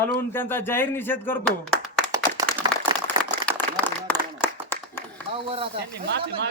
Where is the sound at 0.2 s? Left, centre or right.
Centre.